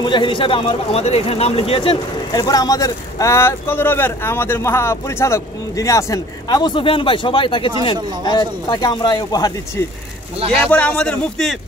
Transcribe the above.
মুজাহিদ হিসাবে আমাদের এখানে নাম লিখিয়েছেন। এরপর আমাদের কলরবের আমাদের মহাপরিচালক যিনি আছেন আবু সুফিয়ান ভাই, সবাই তাকে চিনেন, তাকে আমরা এই উপহার দিচ্ছি। এরপরে আমাদের মুফতি